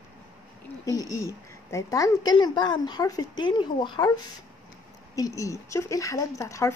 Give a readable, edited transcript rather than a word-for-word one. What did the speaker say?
ال E. طيب تعال نتكلم بقى عن الحرف التاني، هو حرف ال E. شوف إيه الحالات بتاعت حرف.